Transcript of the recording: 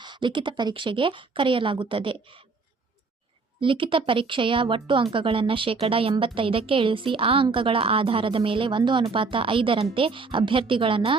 ಲಿಖಿತ ಪರೀಕ್ಷೆಗೆ ಕರೆಯಲಾಗುತ್ತದೆ. ಲಿಖಿತ ಪರೀಕ್ಷೆಯ ಒಟ್ಟು ಅಂಕಗಳನ್ನು 85%ಕ್ಕೆ ಇಳಿಸಿ, ಆ ಅಂಕಗಳ ಆಧಾರದ ಮೇಲೆ 1:5ರಂತೆ ಅಭ್ಯರ್ಥಿಗಳನ್ನು.